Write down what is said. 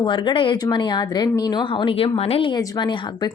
ಹೊರಗಡೆ ಯಜಮಾನಿ ಆದರೆ ನೀನು ಅವನಿಗೆ ಮನೇಲಿ ಯಜಮಾನಿ ಆಗಬೇಕು.